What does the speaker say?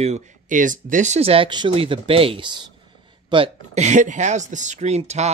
Is this is actually the base, but it has the screen top.